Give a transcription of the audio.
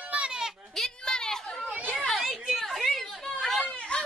Money! Get money! Yeah, ADT!